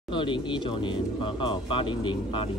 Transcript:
2019年环号80080。